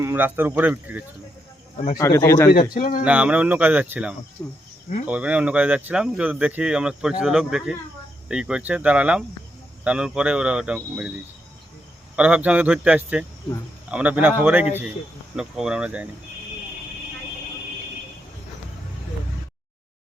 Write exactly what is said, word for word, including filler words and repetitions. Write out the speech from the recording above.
রাস্তার উপরে বিক্রি করছিল। আগে থেকে মানে সেটা খবর পেয়ে জানতে? যাচ্ছিল না? না, আমরা অন্য কাজে যাচ্ছিলাম, খবর পেয়ে অন্য কাজে যাচ্ছিলাম, তো দেখি আমরা পরিচিত লোক দেখি এই করছে, দাঁড়ালাম, দাঁড়ানোর পরে ওরা ওটা মেরে দিয়েছে। ওরা ভাবছে আমাকে ধরতে আসছে, আমরা বিনা খবরে গেছি, কোনো খবর আমরা যাইনি।